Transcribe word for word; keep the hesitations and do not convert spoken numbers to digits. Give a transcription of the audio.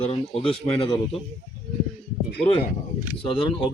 साधारण ऑगस्ट महिन्यात आलो होतो, बरोबर आहे? साधारण.